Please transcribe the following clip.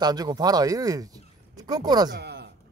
안 주고 봐라. 이거 끊고 나서.